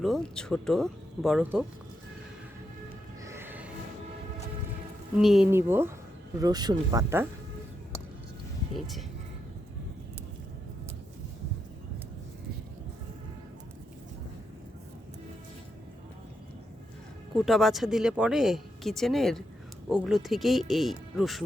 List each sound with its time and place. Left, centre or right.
0.0 s speech: centre
3.2 s music: centre
5.2 s speech: centre
8.7 s speech: centre
17.3 s speech: centre